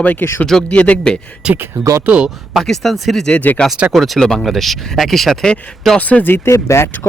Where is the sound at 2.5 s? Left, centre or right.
Centre.